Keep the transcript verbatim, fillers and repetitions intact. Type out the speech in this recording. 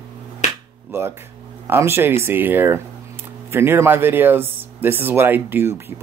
Look, I'm Shady C here. If you're new to my videos, this is what I do, people.